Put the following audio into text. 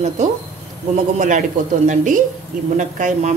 గుమగుమలాడిపోతుందండి ఈ మునక్కాయ.